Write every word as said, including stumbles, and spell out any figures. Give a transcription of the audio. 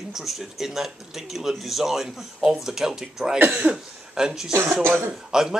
Interested in that particular design of the Celtic dragon. And she said, so I've, I've made